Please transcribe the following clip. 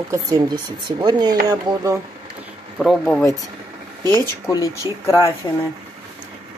70. Сегодня я буду пробовать печь куличи краффины.